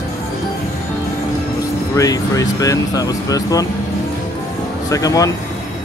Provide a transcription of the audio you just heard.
That was 3 free spins. That was the first one. Second one.